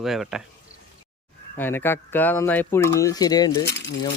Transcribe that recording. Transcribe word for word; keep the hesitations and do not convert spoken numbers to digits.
വേവട്ടെ. അങ്ങനെ കക്ക നന്നായി പുഴുങ്ങി ശരിയായിട്ടുണ്ട്. ഇനി.